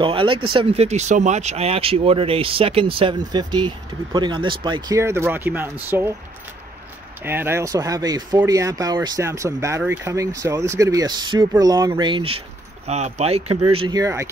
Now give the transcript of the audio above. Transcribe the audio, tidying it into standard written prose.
So I like the 750 so much, I actually ordered a second 750 to be putting on this bike here, the Rocky Mountain Soul. And I also have a 40 amp hour Samsung battery coming. So this is going to be a super long range bike conversion here. I